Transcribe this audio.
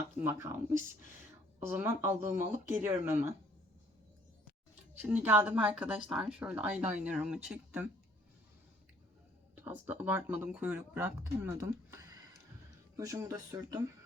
Aklıma kalmış. O zaman allığımı alıp geliyorum hemen. Şimdi geldim arkadaşlar. Şöyle eyelinerımı çektim. Fazla abartmadım, kuyruk bıraktırmadım. Rujumu da sürdüm.